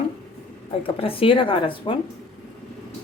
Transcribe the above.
அதுக்கப்புறம் சீரகம் அரை ஸ்பூன்.